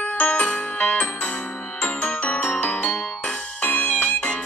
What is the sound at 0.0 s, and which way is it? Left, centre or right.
Music, left.